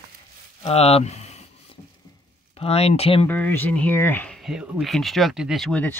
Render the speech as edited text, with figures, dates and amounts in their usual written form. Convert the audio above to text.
Pine timbers in here. We constructed this with. It's